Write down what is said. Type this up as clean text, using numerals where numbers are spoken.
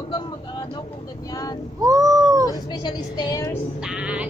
Huwag kang mag-ano kung ganyan. Woo! Especially stairs.